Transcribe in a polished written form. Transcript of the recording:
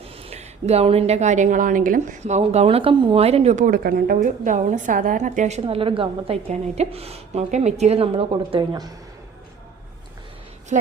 ഗൗണിന്റെ കാര്യങ്ങളാണെങ്കിലും ഗൗണൊക്കെ 3000 രൂപ കൊടുക്കണം കേട്ടോ. ഒരു ഗൗണ് സാധാരണ അത്യാവശ്യം നല്ലൊരു ഗൗണ് തയ്ക്കാനായിട്ട്. ഓക്കെ, മെറ്റീരിയൽ നമ്മൾ കൊടുത്തു കഴിഞ്ഞാൽ.